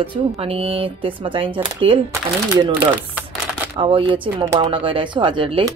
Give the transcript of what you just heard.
छु। अनि त्यसमा चाहिन्छ तेल अनि यो नुडल्स। अब यो चाहिँ म बनाउन गइरहेको छु, हजुरले।